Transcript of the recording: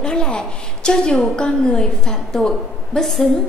Đó là cho dù con người phạm tội bất xứng.